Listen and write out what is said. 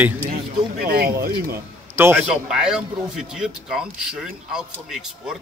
Nicht unbedingt. Aber immer. Doch. Also Bayern profitiert ganz schön auch vom Export.